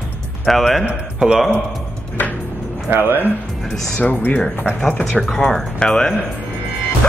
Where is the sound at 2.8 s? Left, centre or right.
Right.